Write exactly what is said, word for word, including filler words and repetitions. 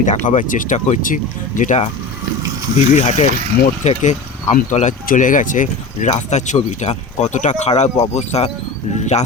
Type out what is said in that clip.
দেখাবার চেষ্টা করছি, যেটা বিবিরহাটের মোড় থেকে আমতলা চলে গেছে রাস্তার ছবিটা, কতটা খারাপ অবস্থা।